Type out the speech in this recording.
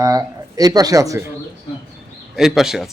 এই পাশে আছে, এই পাশে আছে।